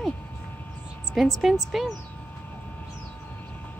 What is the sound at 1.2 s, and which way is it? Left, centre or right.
Speech, centre.